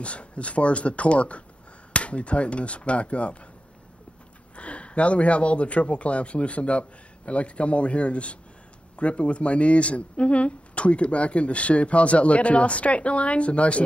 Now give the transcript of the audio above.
As far as the torque, let me tighten this back up. Now that we have all the triple clamps loosened up, I'd like to come over here and just grip it with my knees and tweak it back into shape. How's that look to you? Get it all straight in a line? It's a nice.